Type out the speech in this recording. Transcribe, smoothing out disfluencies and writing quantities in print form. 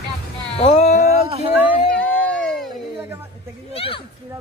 אוקיי. תגידי לה שעשית תפילה.